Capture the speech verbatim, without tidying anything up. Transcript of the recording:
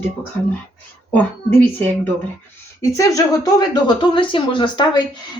Покладу. О, дивіться, як добре. І це вже готове, до готовності можна ставити.